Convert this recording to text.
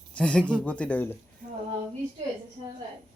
কি গতিটা হইলো? বৃষ্টি হয়েছে সারা রাত।